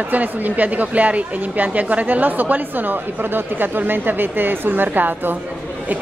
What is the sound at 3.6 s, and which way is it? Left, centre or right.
A woman's voice, right.